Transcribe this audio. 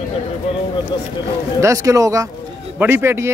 10 kilo होगा। बड़ी पेटी है।